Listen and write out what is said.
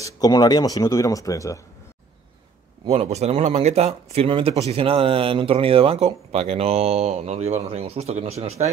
Cómo lo haríamos si no tuviéramos prensa. Bueno, pues tenemos la mangueta firmemente posicionada en un tornillo de banco para que no llevarnos ningún susto, que no se nos caiga.